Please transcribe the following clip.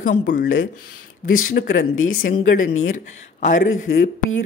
அருகம்புல், விஷ்ணுகிரந்தி, செங்கழு நீர், அருகு, பீர்.